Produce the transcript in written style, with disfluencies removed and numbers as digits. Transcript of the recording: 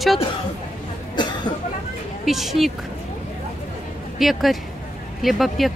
Печник, пекарь, хлебопек.